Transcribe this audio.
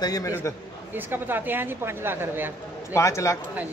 बताइए मेरे उधर। इसका बताते हैं जी 5 लाख रुपया। 5 लाख। हाँ जी।